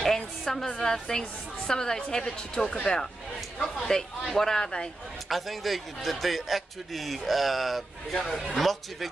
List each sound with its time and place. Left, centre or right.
0.0 s a sound: centre
0.7 s a woman's voice: centre
4.3 s a man's voice: centre
4.6 s a woman's voice: centre
5.3 s a man's voice: centre